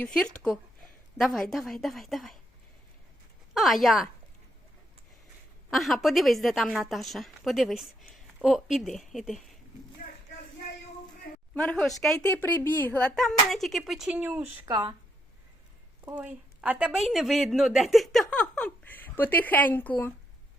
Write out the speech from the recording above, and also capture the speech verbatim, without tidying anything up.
Фіртку? Давай, давай, давай, давай. А, я. Ага, подивись, де там Наташа. Подивись. О, іди, іди. Маргошка, й ти прибігла. Там в мене тільки печенюшка. Ой, а тебе й не видно, де ти там. Потихеньку.